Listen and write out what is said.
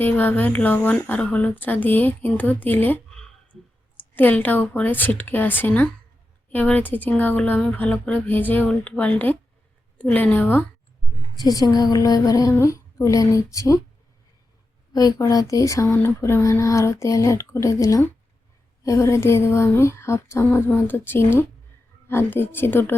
এইভাবে লবণ আর হলুদটা দিয়ে কিন্তু দিলে তেলটা উপরে ছিটকে আসে না। এবারে চিচিঙ্গাগুলো আমি ভালো করে ভেজে উল্টে পাল্টে তুলে নেব। চিচিঙ্গাগুলো এবারে আমি তুলে নিচ্ছি। ওই কড়াতেই সামান্য পরিমাণে আরও তেল অ্যাড করে দিলাম। এবারে দিয়ে দেবো আমি হাফ চামচ মতো চিনি আর দিচ্ছি দুটো।